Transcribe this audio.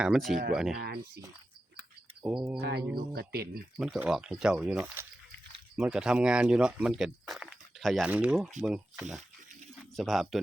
มันสีกบ่อันนี้ งามันสีก โอ้ คาอยู่นกกระเต็น มันก็ออกให้เจ้าอยู่เนาะ มันก็ทำงานอยู่เนาะ มันก็ขยันอยู่ เบิ่งพุ้นน่ะ สภาพต้น